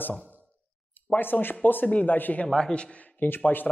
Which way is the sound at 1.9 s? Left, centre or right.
Left.